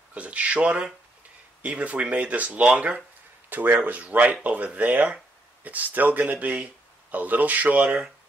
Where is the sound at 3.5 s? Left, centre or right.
Right.